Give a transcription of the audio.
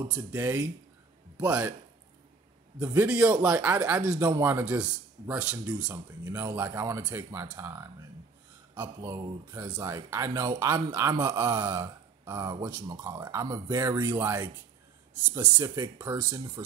Today, but the video, like, I just don't want to just rush and do something, you know? Like, I want to take my time and upload because, like, I know I'm a whatchamacallit. I'm a very, like, specific person for